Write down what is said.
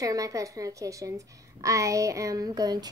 Turn my post notifications. I am going to.